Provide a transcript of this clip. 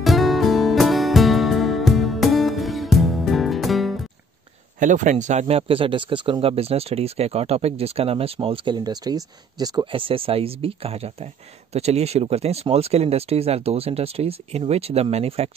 Hello friends, आज मैं आपके साथ डिस्कस करूंगा बिजनेस स्टडीज़ का एक और टॉपिक जिसका नाम है small scale industries, जिसको SSIs भी कहा जाता है। तो चलिए शुरू करते हैं। Small scale industries are those industries in which the manufacturing